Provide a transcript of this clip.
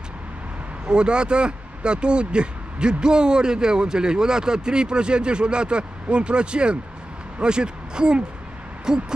Odată, dar tu de două ori de, înțelegi, odată 3% și odată 1%. Значит, cum